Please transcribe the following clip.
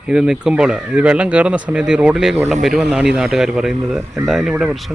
ഇത് നിൽക്കുമ്പോൾ, ഇത് വെള്ളം കയറുന്ന സമയത്ത് ഈ റോഡിലേക്ക് വെള്ളം വരുമെന്നാണ് ഈ നാട്ടുകാർ പറയുന്നത്. എന്തായാലും ഇവിടെ വൃക്ഷ.